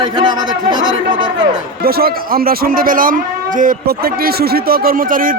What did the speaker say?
এখানে আমাদের ঠিকাদারের কোনো দরকার নাই। দর্শক, আমরা শুনতে পেলাম যে প্রত্যেকটি শোষিত কর্মচারীর।